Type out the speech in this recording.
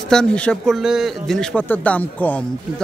স্থান হিসাব করলে জিনিসপত্রের দাম কম, কিন্তু।